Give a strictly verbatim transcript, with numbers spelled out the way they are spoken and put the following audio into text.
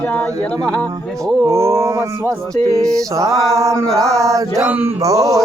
नमः. ओम स्वस्ति. साम्राज्यं.